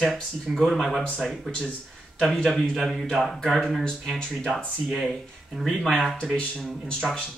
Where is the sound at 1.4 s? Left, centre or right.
Centre.